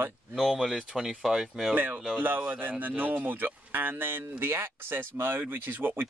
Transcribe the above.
Normal is 25 mil lower than the normal drop. And then the access mode, which is what we